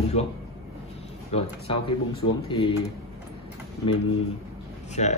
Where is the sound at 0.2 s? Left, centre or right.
Centre.